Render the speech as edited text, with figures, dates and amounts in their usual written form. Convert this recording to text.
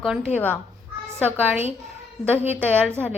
ठेवा. सकाळी दही तयार झाले.